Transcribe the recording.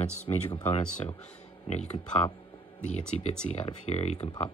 Major components, so you know, you can pop the ItsyBitsy out of here, you can pop